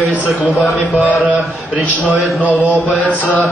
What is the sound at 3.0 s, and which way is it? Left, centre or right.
Mantra, left.